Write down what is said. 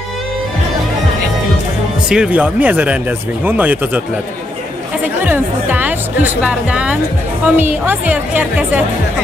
Szilvia, mi ez a rendezvény? Honnan jött az ötlet? Ez egy örömfutás Kisvárdán, ami azért érkezett a